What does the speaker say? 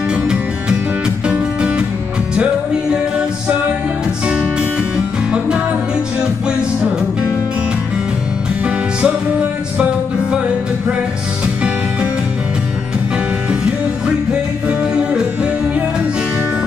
Tell me that of science, of knowledge, of wisdom. Sunlight's bound to find the cracks. If you prepaid for your opinions,